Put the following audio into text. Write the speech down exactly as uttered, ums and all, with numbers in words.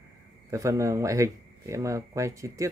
Về phần ngoại hình thì em quay chi tiết.